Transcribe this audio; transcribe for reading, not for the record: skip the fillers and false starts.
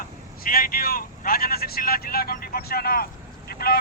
CITU Rajanna Sircilla జిల్లా committee పక్షాన విప్లవ.